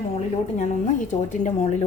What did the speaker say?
മുകളിലോട്ട് ഞാനൊന്ന് ഈ ചോറ്റിന്റെ മുകളിലോട്ട്.